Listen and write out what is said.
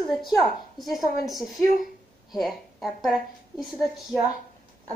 Isso daqui, ó. E vocês estão vendo esse fio? É para isso daqui, ó.